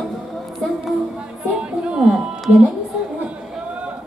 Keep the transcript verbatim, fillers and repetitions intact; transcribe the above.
さんばんセンター柳沢。